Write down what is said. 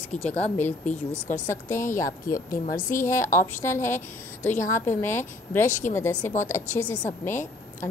इसकी जगह मिल्क भी यूज़ कर सकते हैं, ये आपकी अपनी मर्ज़ी है, ऑप्शनल है। तो यहाँ पे मैं ब्रश की मदद से बहुत अच्छे से सब में।